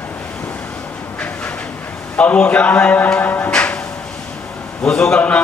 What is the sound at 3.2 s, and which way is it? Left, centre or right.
Music, left.